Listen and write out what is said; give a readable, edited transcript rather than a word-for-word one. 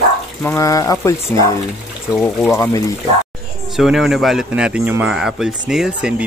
Mga apple snail. So kukuha kami dito. So now nabalot na natin yung mga apple snails and